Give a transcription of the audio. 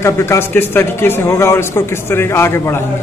का विकास किस तरीके से होगा और इसको किस तरह आगे बढ़ाएंगे?